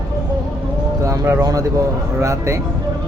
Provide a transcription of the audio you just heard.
তো আমরা রওনা দিব রাতে।